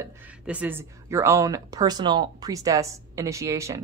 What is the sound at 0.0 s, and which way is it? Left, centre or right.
Speech, centre.